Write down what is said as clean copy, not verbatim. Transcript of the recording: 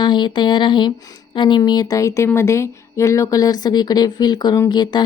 आहे, तयार आहे. आणि मी आता इथे मध्ये येल्लो कलर सगळीकडे फिल करून घेत आहे.